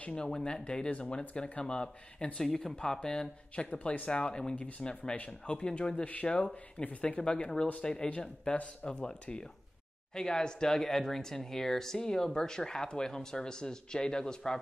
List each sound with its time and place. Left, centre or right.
0.2 s speech: centre
0.8 s speech: left
1.5 s speech: left
2.4 s speech: centre
3.5 s speech: left
4.6 s speech: left; by 8.1 s centre
8.5 s speech: left; by 14.6 s centre